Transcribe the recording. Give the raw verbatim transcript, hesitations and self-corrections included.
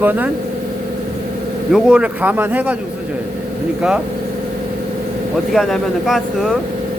거는 요거를 감안해 가지고 쓰셔야 돼요. 그러니까 어떻게 하냐면은 가스.